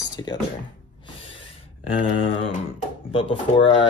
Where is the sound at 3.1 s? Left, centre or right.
Centre.